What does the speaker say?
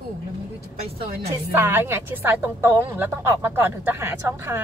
ถูกแล้วไม่รู้จะไปซอยไหน ชิดซ้ายไงชิดซ้ายตรงๆ แล้วต้องออกมาก่อนถึงจะหาช่องทาง